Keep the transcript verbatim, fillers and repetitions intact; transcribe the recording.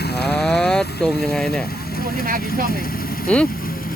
อ่าจมยังไงเนี่ย วันนี้มากี่ช่องนี่ หืม